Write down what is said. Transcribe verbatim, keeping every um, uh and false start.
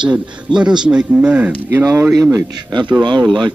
Said, Let us make man in our image, after our likeness.